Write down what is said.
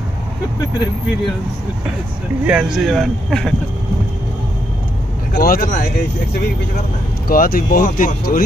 प्रियांशु जवान। करना है, एक से भी पीछे करना। कहत बहुत।